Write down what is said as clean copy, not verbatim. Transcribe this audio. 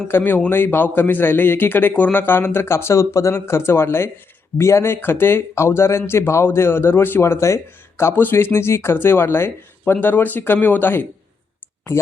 कमी होऊनही भाव कमीच राहिले. एकीकडे कोरोना काळानंतर कापसाच्या उत्पादन खर्च वाढला आहे. बियाणे, खते, अवजारांचे भाव दरवर्षी वाढत आहे. कापूस वेचणीची खर्चही वाढला आहे, पण दरवर्षी कमी होत आहे.